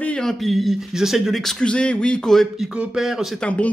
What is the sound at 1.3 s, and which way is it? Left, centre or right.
Speech, centre.